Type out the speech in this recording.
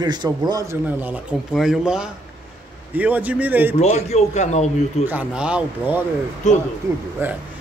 Vejo seu blog, né? Lá acompanho lá. E eu admirei. O blog ou o canal no YouTube? Canal, blog, tudo. Tudo, é.